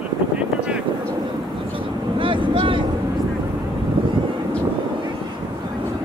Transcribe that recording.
Nice.